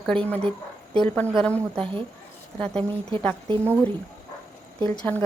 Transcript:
कढईमध्ये तेल पण गरम होत आहे. तर आता मी इथे टाकते मोहरी. तेल छान.